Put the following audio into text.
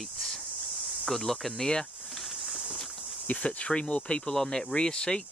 Good looking there. You fit three more people on that rear seat.